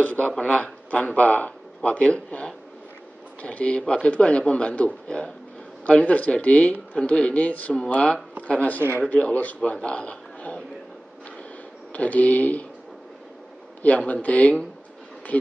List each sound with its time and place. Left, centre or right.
0.0 s a man's voice: left
11.9 s speech: left
13.8 s speech: left